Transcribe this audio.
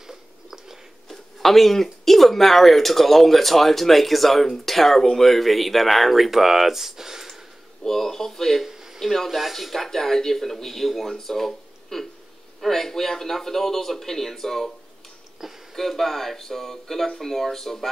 I mean, even Mario took a longer time to make his own terrible movie than Angry Birds. Well, hopefully, even though they actually got that idea from the Wii U one, so, Alright, we have enough of all those opinions, so goodbye. So, good luck for more, so bye.